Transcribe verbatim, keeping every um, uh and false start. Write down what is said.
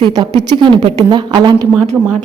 సీత పిచ్చిగాని పట్టిందా? అలాంటి మాటలు మాట్లా.